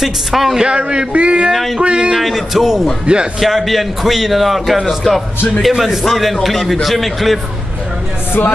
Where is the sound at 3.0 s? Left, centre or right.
Right.